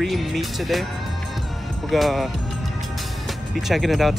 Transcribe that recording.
Meet today. We're gonna be checking it out.